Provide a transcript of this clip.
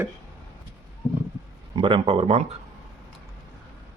Беремо павербанк.